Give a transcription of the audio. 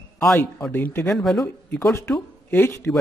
I or the integrand value equals to h divided